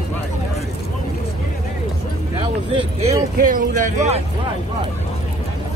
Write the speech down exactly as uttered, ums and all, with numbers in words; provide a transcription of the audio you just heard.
That was it. They don't care who that is. Right, right, right.